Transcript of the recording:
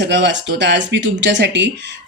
सगळं वाचतो. तर आज मी तुमच्यासाठी